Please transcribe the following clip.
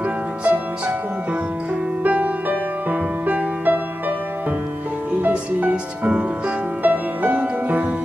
Превратилась в кулак. И если есть порох, дай огня.